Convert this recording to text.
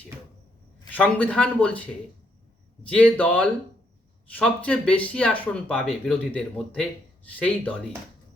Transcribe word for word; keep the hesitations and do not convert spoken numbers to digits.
সংবিধান বলছে, যে দল সবচেয়ে বেশি আসন পাবে বিরোধীদের মধ্যে, সেই দলই।